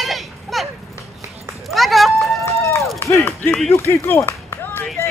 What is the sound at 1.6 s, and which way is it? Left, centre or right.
Run, centre.